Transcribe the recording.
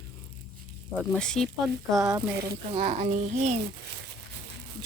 Pag masipag ka, mayroon kang aanihin.